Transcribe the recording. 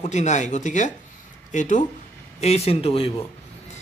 নাই, গতিকে এইটো এই চিনটো বহিব।